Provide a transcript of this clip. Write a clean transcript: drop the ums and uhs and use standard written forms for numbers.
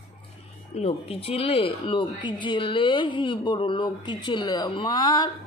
লক্ষ্মী ছেলে, লক্ষ্মী ছেলে, শুয়ে পড়ো লক্ষ্মী ছেলে আমার।